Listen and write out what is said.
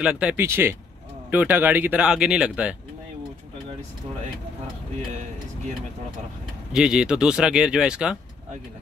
लगता है पीछे, टोयोटा गाड़ी की तरह आगे नहीं लगता है। नहीं, वो छोटा गाड़ी से थोड़ा एक फर्क, ये इस गियर में थोड़ा फर्क है। जी जी, तो दूसरा गियर जो है इसका आगे।